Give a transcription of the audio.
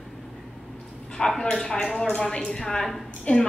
Popular title or one that you had in